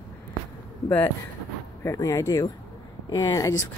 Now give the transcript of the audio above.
But apparently I do. And I just